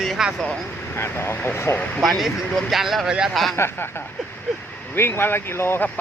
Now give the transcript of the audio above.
52 52โอ้โห วันนี้ถึงดวงจันทร์แล้วระยะทาง วิ่งวันละกิโลครับ